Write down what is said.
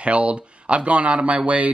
held. I've gone out of my way